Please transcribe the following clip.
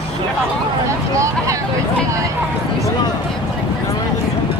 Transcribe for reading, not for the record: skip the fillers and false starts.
I had like a 10-minute conversation with him when I first met him.